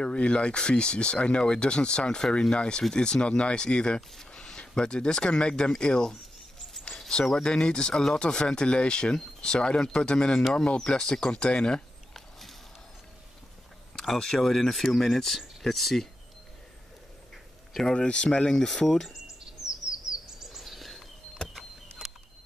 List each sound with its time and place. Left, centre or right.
0.0 s speech: left
7.3 s speech: left
12.1 s a sound: centre
13.9 s speech: centre
17.8 s speech: left
18.5 s speech: centre
20.4 s bird: centre